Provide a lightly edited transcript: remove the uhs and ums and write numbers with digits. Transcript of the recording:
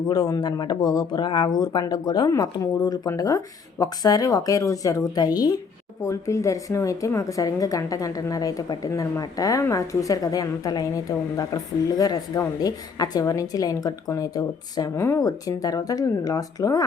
కూడా ఉందన్నమాట భోగాపురం. ఆ ఊరు పండుగ కూడా మొత్తం 3 ఊర్ల పండుగ ఒకసారి ఒకే రోజు జరుగుతాయి. పోలిపిల్లి దర్శనం అయితే మాకు సరిగ్గా గంట గంటన్నర అయితే పట్టిందనమాట. మాకు చూసారు కదా ఎంత లైన్ అయితే ఉందో, అక్కడ ఫుల్గా రష్గా ఉంది. ఆ చివరి నుంచి లైన్ కట్టుకొని అయితే వచ్చాము. వచ్చిన తర్వాత లాస్ట్లో.